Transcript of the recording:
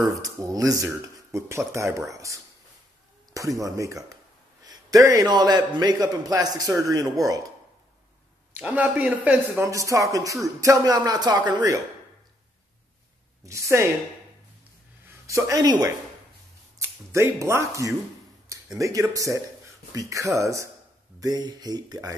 Lizard with plucked eyebrows, putting on makeup. There ain't all that makeup and plastic surgery in the world. I'm not being offensive. I'm just talking truth. Tell me I'm not talking real. I'm just saying. So anyway, they block you and they get upset because they hate the